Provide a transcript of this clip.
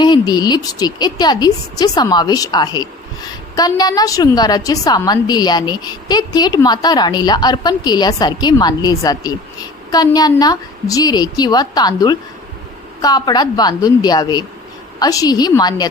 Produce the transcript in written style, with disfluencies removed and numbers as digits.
Mehndi, lipstick इत्यादीचे समावेश आहे. कन्यांना शृंगाराचे सामान दिल्याने ते थेट माता राणीला अर्पण केल्यासारखे मानले जाते. कन्यांना जिरे किंवा तांदूळ कापडात बांधून द्यावे अशीही मान्यता.